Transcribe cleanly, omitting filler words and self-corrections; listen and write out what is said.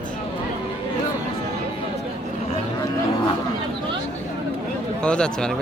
কত যাচ্ছে মানে?